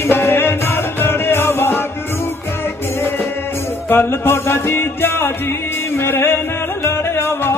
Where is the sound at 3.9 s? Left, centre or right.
Left.